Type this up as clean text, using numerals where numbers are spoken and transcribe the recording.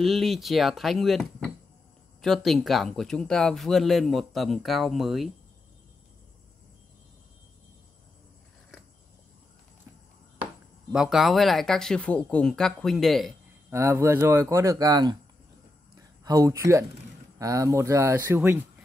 Ly chè Thái Nguyên cho tình cảm của chúng ta vươn lên một tầm cao mới. Báo cáo với lại các sư phụ cùng các huynh đệ, vừa rồi có được hầu chuyện một sư huynh.